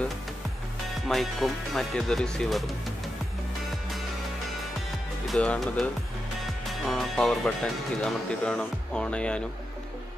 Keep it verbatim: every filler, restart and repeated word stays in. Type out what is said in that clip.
മൈക്കും മറ്റേത് റിസീവറും. ഇത് കാണുന്നത് പവർ ബട്ടൺ. ഇത് അമർത്തിയിട്ട് വേണം ഓൺ ചെയ്യാനും.